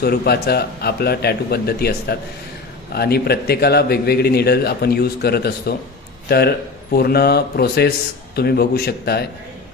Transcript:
स्वरूपाचा आपला टॅटू पद्धती असतात आणि प्रत्येकाला वेगवेगळी निडल आपण यूज करत असतो. तर पूर्ण प्रोसेस तुम्ही बघू शकताय.